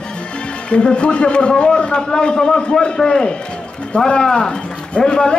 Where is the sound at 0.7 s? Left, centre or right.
Left.